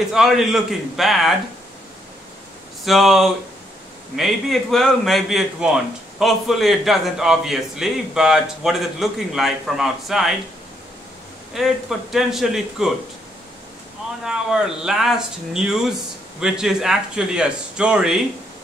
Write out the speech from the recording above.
It's already looking bad, so maybe it will, maybe it won't. Hopefully it doesn't, obviously, but what is it looking like from outside? It potentially could. On our last news, which is actually a story.